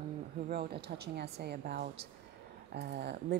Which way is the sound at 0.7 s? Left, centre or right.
Right.